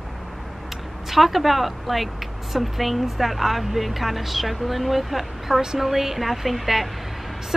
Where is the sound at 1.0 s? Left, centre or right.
Centre.